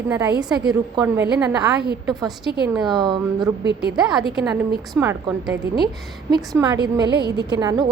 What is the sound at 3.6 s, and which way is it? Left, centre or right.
Speech, right.